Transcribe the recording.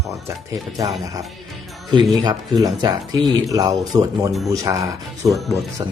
พรจากเทพเจ้านะครับ คืออย่างนี้ครับ คือหลังจากที่เราสวดมนต์บูชา สวดบทส